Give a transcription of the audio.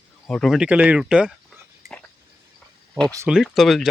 Automatically এই রুটটা obsolete, তবে।